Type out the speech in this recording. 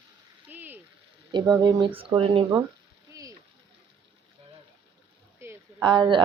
এভাবে মিক্স করে নিব। আর।